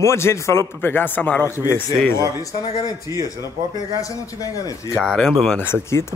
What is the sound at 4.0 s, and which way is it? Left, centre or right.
Speech, left.